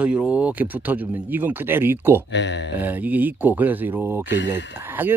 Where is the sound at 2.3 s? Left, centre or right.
Left.